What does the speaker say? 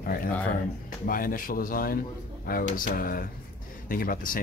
All right, and then for my initial design, I was thinking about the same.